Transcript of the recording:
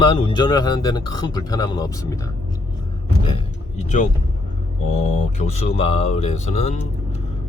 운전을 하는 데는 큰 불편함은 없습니다. 네, 이쪽 교수마을에서는